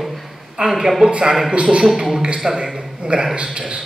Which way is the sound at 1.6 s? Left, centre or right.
Right.